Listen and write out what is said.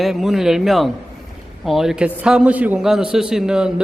문을 열면 이렇게 사무실 공간으로 쓸 수 있는.